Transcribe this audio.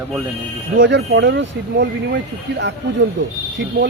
বললেন এই বিষয়ে। 2015 ছিটমহল বিনিময় চুক্তির আগ পর্যন্ত ছিটমহল।